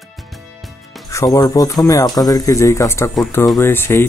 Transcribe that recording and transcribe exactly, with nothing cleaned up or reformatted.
সবার প্রথমে আপনাদেরকে যেই কাজটা করতে হবে সেই